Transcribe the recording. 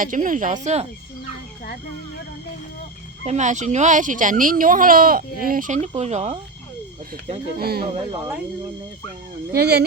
Chúng nó rõ xưa. Thế mà chỉ nhớ chỉ chả ní nhớ hello, sẽ ní bù rõ. Ừ. Giờ.